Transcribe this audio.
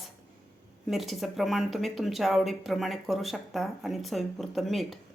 मिरचीचं प्रमाण तुम्ही तुमच्या आवडीप्रमाणे करू शकता आणि चवीपुरतं मीठ.